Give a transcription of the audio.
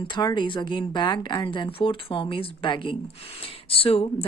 Third is again begged, and then fourth form is begging. So the